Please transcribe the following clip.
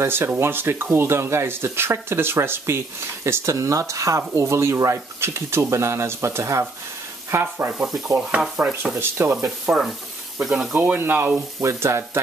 I said, once they cool down, guys, the trick to this recipe is to not have overly ripe Chikito bananas, but to have half ripe, what we call half ripe, so they're still a bit firm. We're gonna go in now with that.